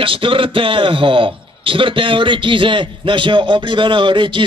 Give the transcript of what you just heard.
Čtvrtého rytíře, našeho oblíbeného rytíře.